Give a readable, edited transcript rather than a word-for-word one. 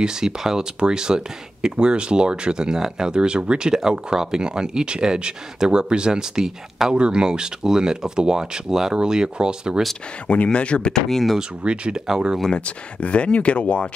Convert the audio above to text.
IWC Pilot's bracelet, it wears larger than that. Now there is a rigid outcropping on each edge that represents the outermost limit of the watch laterally across the wrist. When you measure between those rigid outer limits, then you get a watch.